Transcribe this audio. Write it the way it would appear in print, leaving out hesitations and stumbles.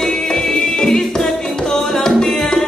Gris me pintó la piel.